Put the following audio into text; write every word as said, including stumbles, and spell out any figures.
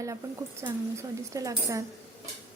पण खूप चांगलं स्वादिष्ट लागतात.